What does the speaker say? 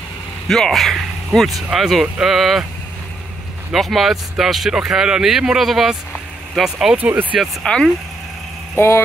Ja, gut, also nochmals, da steht auch keiner daneben oder sowas. Das Auto ist jetzt an. Und